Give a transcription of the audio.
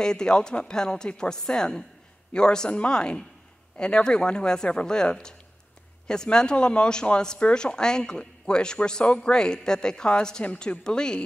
Paid the ultimate penalty for sin, yours and mine, and everyone who has ever lived. His mental, emotional, and spiritual anguish were so great that they caused him to bleed.